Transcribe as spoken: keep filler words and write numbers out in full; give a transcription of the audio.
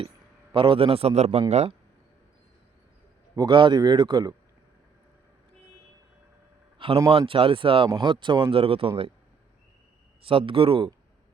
పర్వదిన సందర్భంగా ఉగాది వేడుకలు, హనుమాన్ చాలీసా మహోత్సవం జరుగుతుంది. సద్గురు.